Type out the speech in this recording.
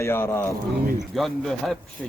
Ya Rab. Gönlü hep.